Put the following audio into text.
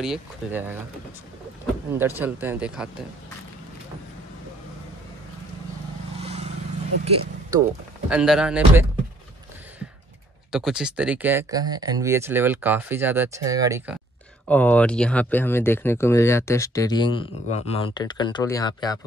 ये खुल जाएगा। अंदर चलते हैं, दिखाते हैं। ओके, तो अंदर आने पे तो कुछ इस तरीके का है। NVH level काफ़ी ज़्यादा अच्छा है गाड़ी का। और यहाँ पे हमें देखने को मिल जाता है steering mounted control. यहाँ पे आप।